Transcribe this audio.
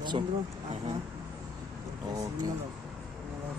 Hombro, ajá. Porque sí me lo.